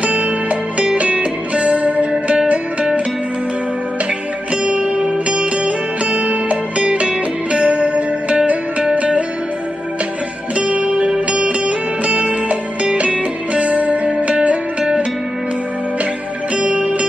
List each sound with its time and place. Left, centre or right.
0.0 s music: right
4.6 s music: right
10.5 s music: right
16.5 s music: right